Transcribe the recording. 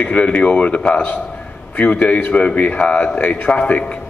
Particularly over the past few days where we had a traffic.